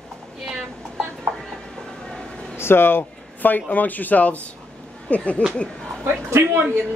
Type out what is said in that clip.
Yeah, not the So, fight amongst yourselves. Team one.